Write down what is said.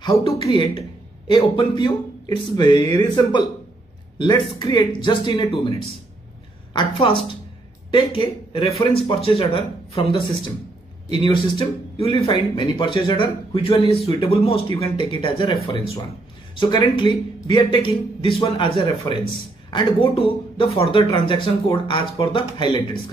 How to create a open PO? It's very simple. Let's create just in a 2 minutes. At first, take a reference purchase order from the system. In your system, you will find many purchase order. Which one is suitable most, you can take it as a reference one. So currently, we are taking this one as a reference and go to the further transaction code as per the highlighted screen.